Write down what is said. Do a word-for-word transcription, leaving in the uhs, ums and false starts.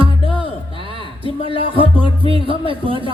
เด้อ จ้า ที่มารอเขาเปิดฟรีเขาไม่เปิด